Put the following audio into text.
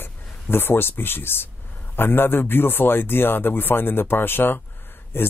the four species. Another beautiful idea that we find in the Parsha is